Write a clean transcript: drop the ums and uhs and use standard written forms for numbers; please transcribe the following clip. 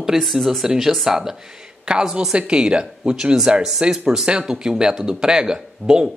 Precisa ser engessada. Caso você queira utilizar 6%, o que o método prega, bom,